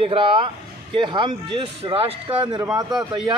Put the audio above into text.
दिख रहा कि हम जिस राष्ट्र का निर्माता तैयार।